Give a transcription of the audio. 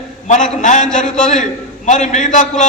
మనకు న్యాయం జరుగుతుంది. మరి మిగతా కులాలు.